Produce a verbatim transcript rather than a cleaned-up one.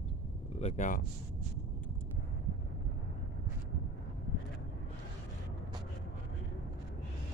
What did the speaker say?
Look out.